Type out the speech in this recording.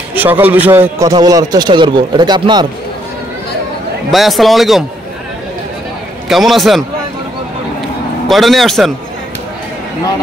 সকল বিষয়ে কথা বলার চেষ্টা করব। এটা কি আপনার? ভাই আসসালামু আলাইকুম, কেমন আছেন? কয়টা নিয়ে আসছেন?